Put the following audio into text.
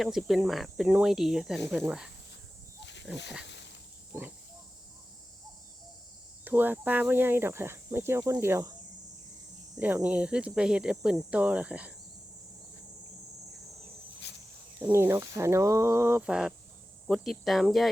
จั่งสิเป็นหมากเป็นหน่วยดีว่าซั่นเพิ่นว่า อันค่ะ ถั่วป่าบ่ใหญ่ดอกค่ะ มาเกี่ยวคนเดียว แล้วนี่คือสิไปเฮ็ดแอปเปิลต่อละค่ะ ส่ำนี้เนาะค่ะเนาะ ฝากกดติดตามยาย